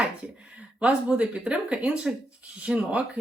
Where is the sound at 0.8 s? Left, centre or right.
Centre.